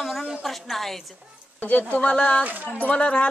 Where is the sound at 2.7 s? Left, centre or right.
Left.